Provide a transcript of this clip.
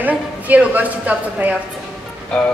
Wielu gości to obcokrajowcy.